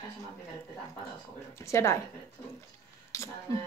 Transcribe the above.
เสียดาย